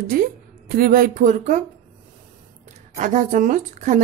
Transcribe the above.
3/4 cup, आधा चम्मच खाना।